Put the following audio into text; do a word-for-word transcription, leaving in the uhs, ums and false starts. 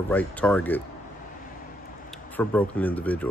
Right target for broken individuals.